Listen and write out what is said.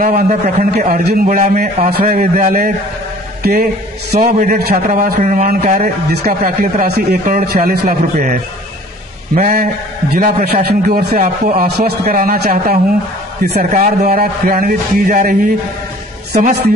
बांधा प्रखंड के अर्जुनबुड़ा में आश्रय विद्यालय के 100 बेडेड छात्रावास निर्माण कार्य, जिसका प्राकलित राशि 1 करोड़ 46 लाख रुपए है। मैं जिला प्रशासन की ओर से आपको आश्वस्त कराना चाहता हूं कि सरकार द्वारा क्रियान्वित की जा रही समस्त।